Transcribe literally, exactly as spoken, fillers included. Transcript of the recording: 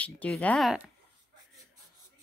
Should do that.